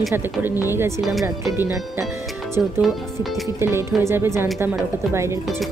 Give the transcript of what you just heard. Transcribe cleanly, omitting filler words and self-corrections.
সাথে করে নিয়ে গেছিলাম রাত্রে ডিনারটা, যেহেতু ফিরতে ফিরতে লেট হয়ে যাবে জানতাম, আর ওকে তো বাইরের কিছু।